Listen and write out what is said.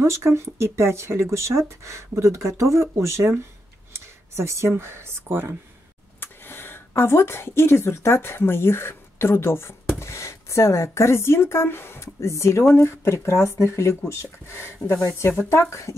Немножко, и 5 лягушат будут готовы уже совсем скоро. А вот и результат моих трудов. Целая корзинка зеленых прекрасных лягушек. Давайте вот так.